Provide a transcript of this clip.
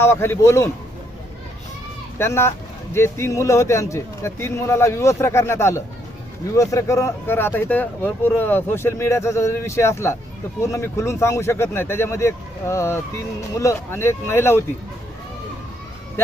नावाखाली बोलवून त्यांना जे तीन मुलं होते आमचे, त्या तीन मुलाला विवस्त्र करण्यात आलं. विवस्त्र करून आता इथं भरपूर सोशल मीडियाचा जरी विषय असला तर पूर्ण मी खुलून सांगू शकत नाही. त्याच्यामध्ये एक तीन मुलं आणि एक महिला होती.